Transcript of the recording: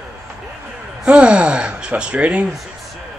It was frustrating.